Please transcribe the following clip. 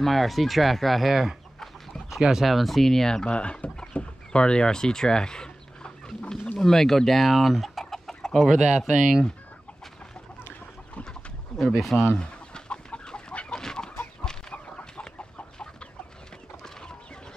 My RC track right here. You guys haven't seen yet, but part of the RC track. We may go down over that thing. It'll be fun.